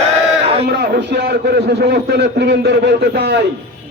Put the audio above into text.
আমরা হুঁশিয়ার করে সে সমস্ত নেতৃবৃন্দের বলতে চাই,